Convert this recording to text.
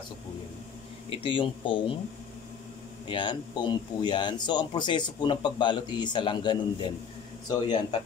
Po yan. Ito yung foam. Ayan, foam po yan. So, ang proseso po ng pagbalot, iisa lang, ganun din. So, ayan,